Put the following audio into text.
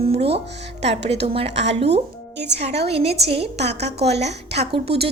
কুমড়ো, তারপরে তোমার আলু, এছাড়াও এনেছে পাকা কলা। ঠাকুর পুজোর।